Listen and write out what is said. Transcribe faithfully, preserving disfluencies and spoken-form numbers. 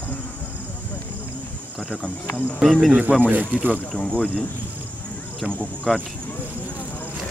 Kata Kamsamba. Mimi nilikuwa mwenyekiti wa kitongoji cha Mkokokati.